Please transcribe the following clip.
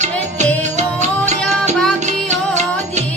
કેવો ભાગ્યો.